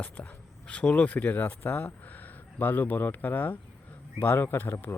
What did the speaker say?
রাস্তা, 16 ফিটের রাস্তা, বালু ভরাট করা, 12 কাঠার প্লট।